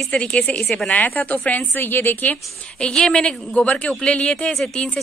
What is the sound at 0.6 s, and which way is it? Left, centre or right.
Speech, centre.